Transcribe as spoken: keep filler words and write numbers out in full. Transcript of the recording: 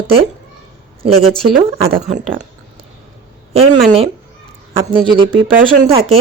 হতে লেগেছিল আধা ঘন্টা। এর মানে আপনি যদি প্রিপারেশন থাকে।